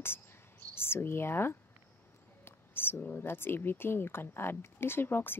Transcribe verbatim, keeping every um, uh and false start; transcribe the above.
So yeah, so that's everything. You can add little rocks.